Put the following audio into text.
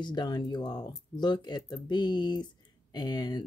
Done, you all. Look at the beads and